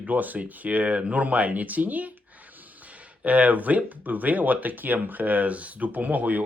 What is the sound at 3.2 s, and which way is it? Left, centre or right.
Speech, right.